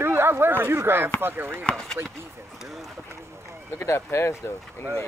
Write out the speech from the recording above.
Dude, I was waiting for you to come. Fucking rebounds, play defense, dude. Look at that pass though.